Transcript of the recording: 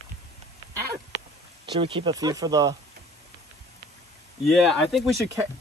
Should we keep a few for the... Yeah, I think we should.